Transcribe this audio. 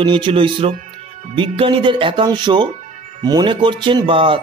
নিয়েছিল ইসরো। বিজ্ঞানীদের একাংশ মনে করছেন বা